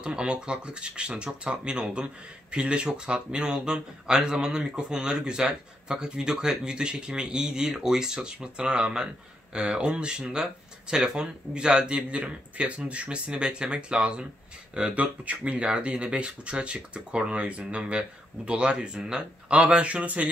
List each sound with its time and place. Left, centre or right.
0.0 s speech: centre